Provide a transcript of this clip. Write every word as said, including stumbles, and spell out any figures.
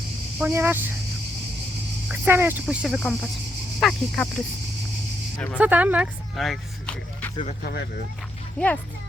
Ponieważ chcemy jeszcze pójść się wykąpać. Taki kaprys. Co tam, Max? Tak, chcę do kamery. Jest.